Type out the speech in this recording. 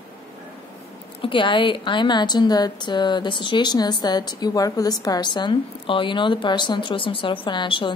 Okay, I imagine that the situation is that you work with this person, or you know the person through some sort of financial